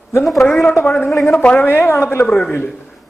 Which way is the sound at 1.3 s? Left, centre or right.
Left.